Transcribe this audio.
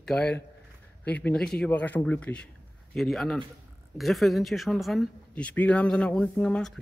Geil. Ich bin richtig überrascht und glücklich. Hier die anderen Griffe sind hier schon dran. Die Spiegel haben sie nach unten gemacht.